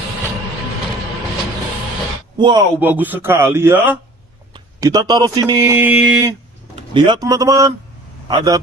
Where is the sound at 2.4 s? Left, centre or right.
Centre.